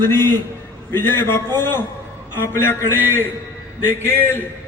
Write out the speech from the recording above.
विजय बापू, आपल्याकडे देखील.